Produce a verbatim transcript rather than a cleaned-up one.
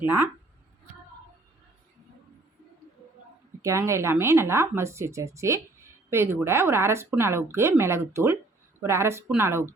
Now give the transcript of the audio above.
கிழங்கு எல்லாமே நல்லா மசிச்சு வச்சாச்சு. இப்போ இது கூட ஒரு அரை ஸ்பூன் அளவுக்கு மிளகுத்தூள், ஒரு அரை ஸ்பூன் அளவுக்கு.